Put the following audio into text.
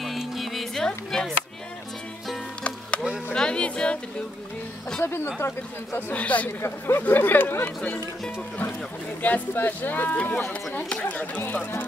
Не везет мне в смерти, а везет любви. Особенно трогательно сосуд Даника. Госпожа. Не может заглушить радиостанцию.